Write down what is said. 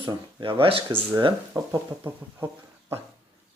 Yavaş kızım. Hop hop hop hop hop hop. Al.